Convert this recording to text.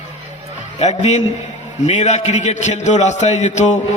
একদিন মেয়েরা ক্রিকেট খেলতো, রাস্তায় যেত।